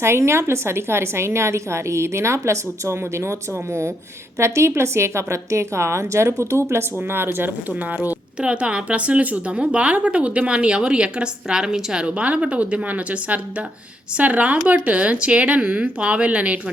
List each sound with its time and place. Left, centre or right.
0.0 s a woman's voice: right
7.8 s speech: right
8.4 s speech: right